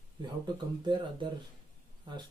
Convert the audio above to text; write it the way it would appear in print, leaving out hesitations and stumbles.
We have to compare other.